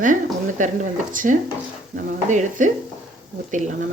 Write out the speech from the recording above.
ஒன்று திரண்டு வந்துடுச்சு. நம்ம வந்து எடுத்து ஊற்றிடலாம். நம்ம.